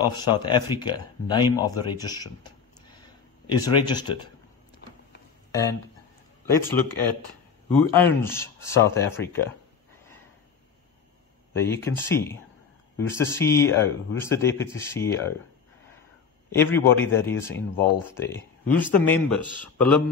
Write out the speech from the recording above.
Of South Africa, name of the registrant, is registered. And let's look at who owns South Africa. There you can see who's the CEO, who's the deputy CEO, everybody that is involved there. Who's the members?